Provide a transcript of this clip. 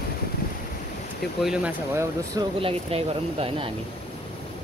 त्यो पहिलो माछा भयो, अब दोस्रोको लागि ट्राई गरौँ न त होइन हामी।